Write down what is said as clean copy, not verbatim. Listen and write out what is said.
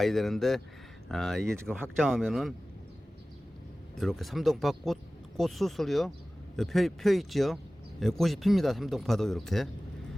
되는데, 이게 지금 확장하면은 이렇게 삼동파 꽃 수술이요. 펴 있지요. 예, 꽃이 핍니다. 삼동파도 이렇게.